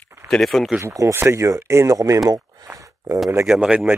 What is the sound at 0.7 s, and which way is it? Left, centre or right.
Speech, right.